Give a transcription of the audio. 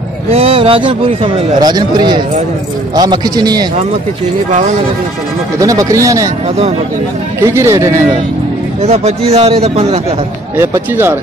ये राजनपुरी समझ ले। राजनपुरी है। राजनपुरी। आ मक्खी चीनी है। हाँ, मक्खी चीनी 52 लगे। ये दोनों बकरियां ने? हाँ, दोनों बकरियां। की की रेट है इन्हां? एदा 25,000, एदा 15,000। ये 25,000।